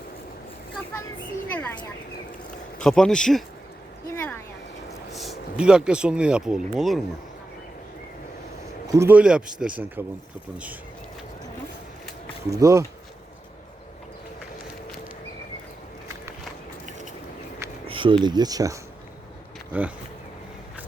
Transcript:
Kapanışı yine ben yaptım. Kapanışı Yine ben yaptım. bir dakika sonra yap oğlum, olur mu? Kurdoyla yap istersen kapanış. Kurdo. Şöyle geç ha. Heh.